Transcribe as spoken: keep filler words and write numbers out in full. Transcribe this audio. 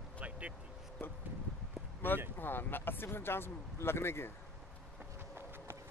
Flighted थी। मतलब हाँ, अस्सी परसेंट चांस लगने के हैं।